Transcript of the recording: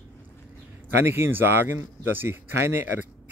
Kann ich Ihnen sagen, dass ich keine